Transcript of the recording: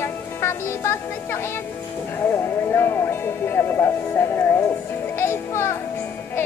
How many books, Miss Joanne? I don't even know. I think we have about 7 or 8. 8 books.